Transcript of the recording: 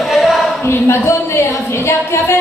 Il m'a donné un vieillard qui avait